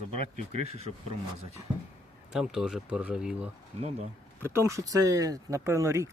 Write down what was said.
Забрати півкриші, щоб промазати. Там теж поржавіло. Ну да. При тому, що це, напевно, рік.